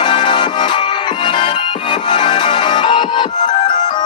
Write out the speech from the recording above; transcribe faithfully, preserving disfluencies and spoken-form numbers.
(no speech)